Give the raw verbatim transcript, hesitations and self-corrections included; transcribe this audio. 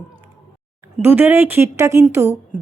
দুধের এই ক্ষীরটা কিন্তু।